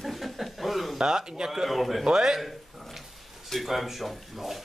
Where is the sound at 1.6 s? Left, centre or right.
Centre.